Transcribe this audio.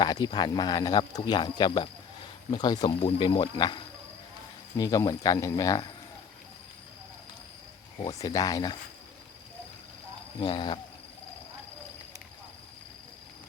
าที่ผ่านมานะครับ ทุกอย่างจะแบบ ไม่ค่อยสมบูรณ์ไปหมดนะ นี่ก็เหมือนกันเห็นไหมฮะ โหเสียดายนะ เนี่ยนะครับ